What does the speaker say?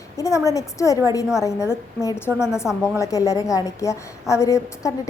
ഇനി നമ്മുടെ നെക്സ്റ്റ് പരിപാടി എന്ന് പറയുന്നത് മേടിച്ചുകൊണ്ട് വന്ന സംഭവങ്ങളൊക്കെ എല്ലാവരെയും കാണിക്കുക. അവർ കണ്ടിട്ട്.